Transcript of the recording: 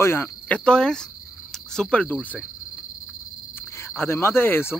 Oigan, esto es súper dulce. Además de eso,